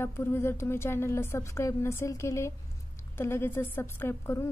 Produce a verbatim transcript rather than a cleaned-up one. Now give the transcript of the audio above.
त्यापूर्वी जर तुम्ही चॅनलला सबस्क्राईब नसेल केले तर लगेचच सबस्क्राईब करून.